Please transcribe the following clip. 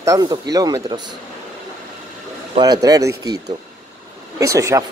Tantos kilómetros para traer disquito. Eso ya.